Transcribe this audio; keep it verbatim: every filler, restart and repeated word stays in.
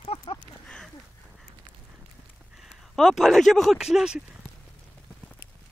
Ω, Παναγία μου, έχω ξυλιάσει.